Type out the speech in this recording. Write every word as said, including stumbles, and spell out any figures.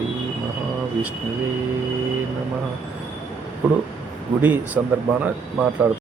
మహావిష్ణువే నమః. ఇప్పుడు గుడి సందర్భాన మాట్లాడుతూ.